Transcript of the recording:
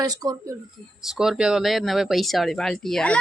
Scorpio લીધી. Scorpio તો લઈ જ ને હવે, પૈસા વાળી પાલટી.